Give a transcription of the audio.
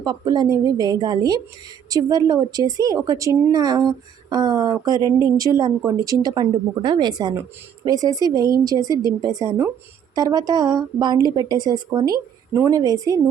పప్పులు అనేవి వేగాలి. చివర్లో వచ్చేసి ఒక చిన్న ఒక 2 ఇంచులు అనుకోండి చింతపండు కూడా వేసాను. వేసేసి వేయించేసి దింపేశాను. తర్వాత బాండ్లీ పెట్టేసేసుకొని నూనె వేసి.